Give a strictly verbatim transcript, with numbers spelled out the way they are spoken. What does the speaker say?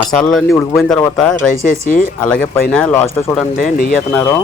మసాలాలన్నీ ఉడికిపోయిన తర్వాత రైస్ వేసి అలాగే పైన లాస్ట్ చూడండి నెయ్యి వేస్తున్నారు.